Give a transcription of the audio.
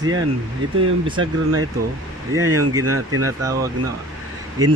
Yan, ito yung bisagra na ito. Yan yung tinatawag na.